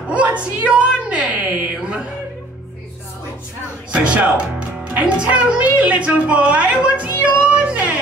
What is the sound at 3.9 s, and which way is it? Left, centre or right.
A woman's voice, centre.